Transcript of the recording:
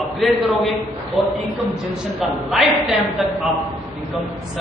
Upgrade करोगे और income generation का लाइफ टाइम तक आप इनकम।